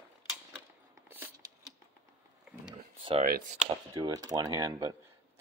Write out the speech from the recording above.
Sorry, it's tough to do with one hand, but